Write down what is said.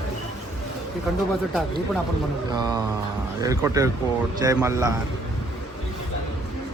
हे खंडोबाचं टाक, हे पण आपण बनवलं. हा, एळकोट एळकोट, जय मल्हार.